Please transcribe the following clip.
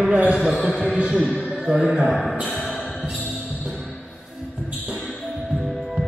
Rest, but 15 to shoot. Starting now.